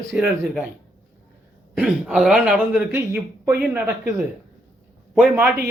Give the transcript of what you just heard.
சீரழிச்சிருக்காங்க. அதெல்லாம் நடந்திருக்கு, இப்பையும் நடக்குது. போய் மாட்டி.